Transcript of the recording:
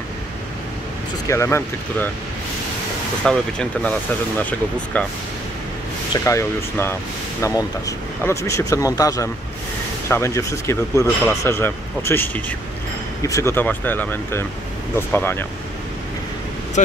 Wszystkie elementy, które zostały wycięte na laserze do naszego wózka, czekają już na montaż. Ale oczywiście przed montażem trzeba będzie wszystkie wypływy po laserze oczyścić i przygotować te elementy do spawania. Co